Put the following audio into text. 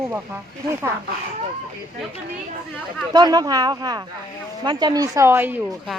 บอกคะนี่ค่ะ ต้นมะพร้าวค่ะ มันจะมีซอยอยู่ค่ะ